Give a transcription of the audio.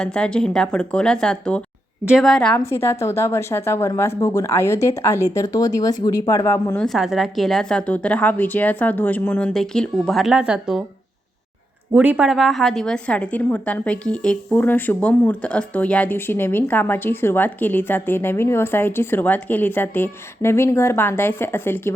झेंडा फडकवला जातो. जेव्हा राम सीता 14 वर्षाचा वनवास भोगून अयोध्येत आले तर तो दिवस गुढीपाडवा म्हणून साजरा केला जातो. तर हा विजयाचा ध्वज म्हणून देखील उभारला जातो. गुढीपाडवा हा दिवस 3.5 मुहूर्तांपैकी एक पूर्ण शुभ मुहूर्त असतो. या दिवशी नवीन कामाची सुरुवात केली जाते, नवीन व्यवसायाची सुरुवात केली जाते, नवीन घर बांधायचे असेल किंवा.